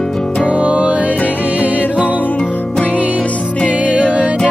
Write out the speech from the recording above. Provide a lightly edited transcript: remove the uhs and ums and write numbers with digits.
Brought it home. We still.